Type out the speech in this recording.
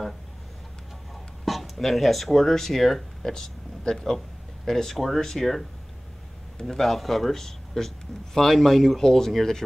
And then it has squirters here. That has squirters here in the valve covers. There's fine, minute holes in here that you're